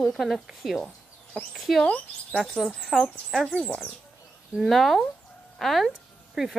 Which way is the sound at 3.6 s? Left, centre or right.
Left.